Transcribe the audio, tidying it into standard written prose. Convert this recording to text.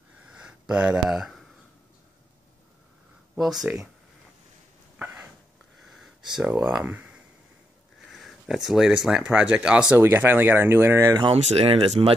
But we'll see. So, that's the latest lamp project. Also, we finally got our new internet at home, so the internet is much